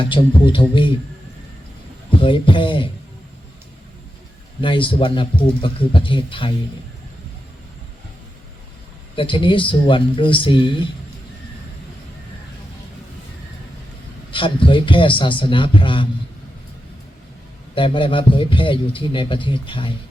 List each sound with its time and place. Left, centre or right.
0.0 s a man's voice: left
2.0 s speech: left
4.6 s a man's voice: left
9.1 s a man's voice: left
14.3 s a man's voice: left
17.7 s a man's voice: left